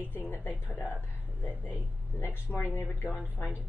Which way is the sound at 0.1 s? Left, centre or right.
Left.